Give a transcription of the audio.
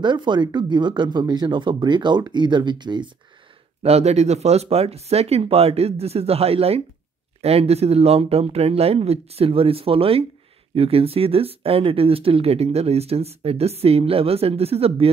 For it to give a confirmation of a breakout either which ways. Now that is the first part. Second part is this is the high line and this is the long-term trend line which silver is following. You can see this, and it is still getting the resistance at the same levels, and this is a bearish.